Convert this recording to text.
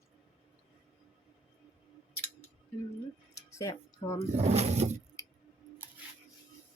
แซ่บ หอม